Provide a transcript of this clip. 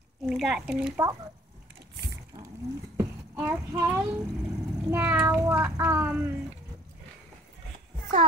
We got the meatball. Okay, now, so.